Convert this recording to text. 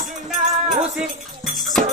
ఊసి.